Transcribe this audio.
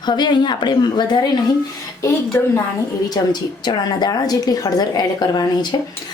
હવે અહીંયા આપણે વધારે નહીં, એકદમ નાની એવી ચમચી ચણાના દાણા જેટલી હળદર એડ કરવાની છે.